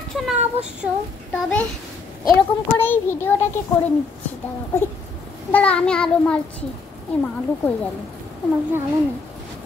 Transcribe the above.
না অবশ্য, তবে এরকম করেই ভিডিওটাকে করে নিচ্ছি। দাঁড়াও দাঁড়া, আমি আলো মারছি। এ মা, আলো কই গেল? আমার কাছে আলো নেই।